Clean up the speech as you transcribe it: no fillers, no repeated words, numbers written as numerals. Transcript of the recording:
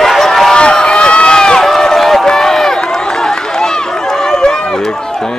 The exchange.